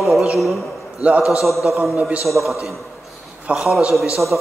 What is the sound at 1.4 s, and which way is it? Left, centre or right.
A man's voice, centre.